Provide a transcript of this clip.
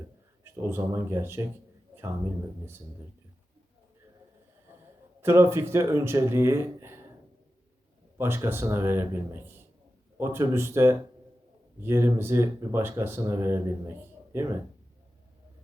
İşte o zaman gerçek kamil müminsindir diyor. Trafikte önceliği başkasına verebilmek. Otobüste yerimizi bir başkasına verebilmek, değil mi?